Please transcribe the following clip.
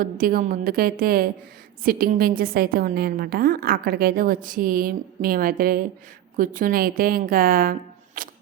కొద్దిగా ముందుకైతే sitting benches అయితే ఉన్నాయన్నమాట. అక్కడికైతే వచ్చి మేమైతే కూర్చుని అయితే ఇంకా.